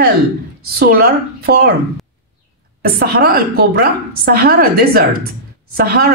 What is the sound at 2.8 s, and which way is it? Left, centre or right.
A woman's voice, right.